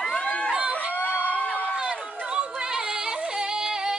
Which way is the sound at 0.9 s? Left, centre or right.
Left.